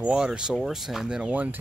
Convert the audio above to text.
Water source, and then a 110.